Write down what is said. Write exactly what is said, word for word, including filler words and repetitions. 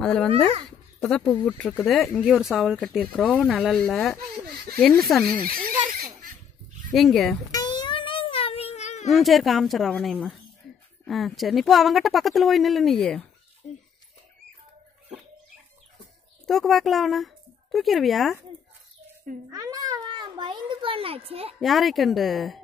அதில் வந்து இப்போ தான் பூ விட்டுருக்குது. இங்கேயும் ஒரு சாவல் கட்டியிருக்கிறோம் நிழல்ல. என்ன சாமி எங்கே? ம் சரி காமிச்சிட்றேன் அவனையுமா. ஆ சரி, நீ போ அவன்கிட்ட பக்கத்தில் போய் நில்லு. நீ தூக்கு பார்க்கலாம் அவனை. தூக்கிடுவியா? யாரை கண்டு?